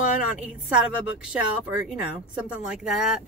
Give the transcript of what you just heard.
One on each side of a bookshelf, or, you know, something like that.